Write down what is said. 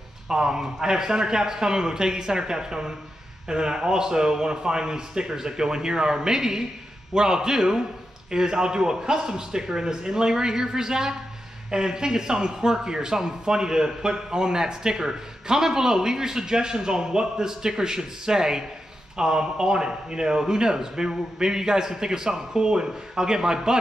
I have center caps coming, Motegi center caps coming, and then I also want to find these stickers that go in here, or maybe what I'll do is I'll do a custom sticker in this inlay right here for Zach, and think it's something quirky or something funny to put on that sticker. Comment below, leave your suggestions on what this sticker should say on it. You know, who knows? Maybe you guys can think of something cool, and I'll get my buddy.